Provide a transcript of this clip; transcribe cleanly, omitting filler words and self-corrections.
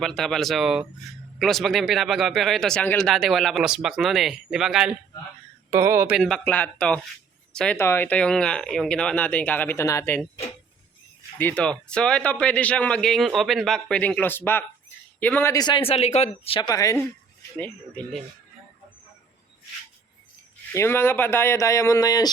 Trapal. So, close back din pinapagawa. Pero ito, si Uncle dati wala close back noon eh. Di ba, Uncle? Puro open back lahat to. So, ito yung ginawa natin, kakabitan natin dito. So, ito pwede siyang maging open back, pwedeng close back. Yung mga design sa likod, siya pa rin. Eh, dilim. Yung mga padaya diamond na yan,